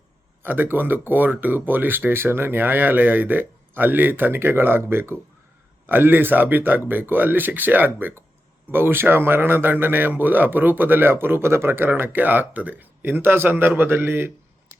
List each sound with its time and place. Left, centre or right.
0.4 s speech: right